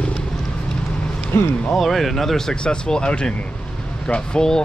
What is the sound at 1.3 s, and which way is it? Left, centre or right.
Speech, left.